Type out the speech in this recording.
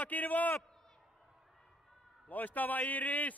Kiinni vaan! Loistava Iiris!